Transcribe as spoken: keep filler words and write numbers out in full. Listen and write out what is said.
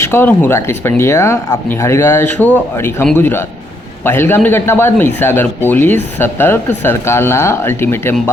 નમસ્કાર, હું રાકેશ પંડ્યા, આપ નિહાળી રહ્યા છો અડીખમ ગુજરાત. પહેલગામની ઘટના બાદ મહીસાગર પોલીસ સતર્ક, સરકારના અલ્ટિમેટમ.